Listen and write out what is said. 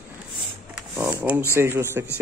Ó, vamos ser justos aqui.